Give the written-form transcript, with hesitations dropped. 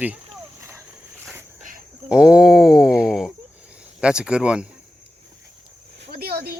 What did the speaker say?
Oh, that's a good one. 어디 어디?